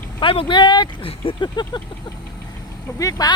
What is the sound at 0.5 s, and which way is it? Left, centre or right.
Speech, left.